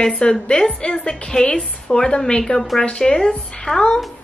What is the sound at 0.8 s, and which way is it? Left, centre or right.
Speech, left.